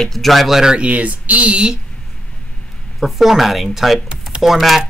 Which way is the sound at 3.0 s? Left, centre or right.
Centre.